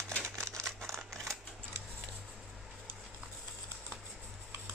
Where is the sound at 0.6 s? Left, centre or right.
Centre.